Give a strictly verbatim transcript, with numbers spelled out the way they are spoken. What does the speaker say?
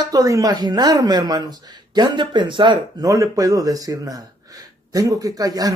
Trato de imaginarme, hermanos, que han de pensar, no le puedo decir nada. Tengo que callar.